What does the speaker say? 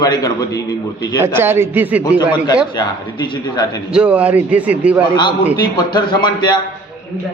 વાળી ગણપતિની મૂર્તિ છે. અચ્છા, રિદ્ધિ સિદ્ધિ બહુ ચમત્કારિક વાળી કેમ? છે, હા, રિદ્ધિ સિદ્ધિ સાથેની. જો આ રિદ્ધિ સિદ્ધિ વાળી મૂર્તિ. આ મૂર્તિ પથ્થર સમાન ત્યાં.